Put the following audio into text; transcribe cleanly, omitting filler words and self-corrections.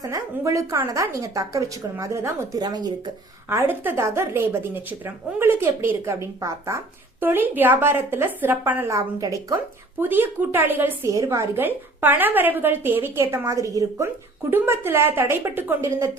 உங்களுக்கானதா நீங்க தக்க வச்சுக்கணும். அதுலதான் உங்க திறமை இருக்கு. அடுத்ததாக ரேவதி நட்சத்திரம். உங்களுக்கு எப்படி இருக்கு அப்படின்னு பார்த்தா தொழில் வியாபாரத்துல சிறப்பான லாபம் கிடைக்கும். புதிய கூட்டாளிகள் சேர்வார்கள். பண வரவுகள் தேவைக்கேற்ற மாதிரி இருக்கும். குடும்பத்துல தடைப்பட்டு கொண்டிருந்த